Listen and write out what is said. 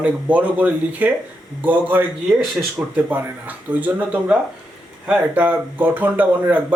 অনেক বড় করে লিখে গ ঘয় গিয়ে শেষ করতে পারে না। তো ওই জন্য তোমরা হ্যাঁ এটা গঠনটা মনে রাখবা।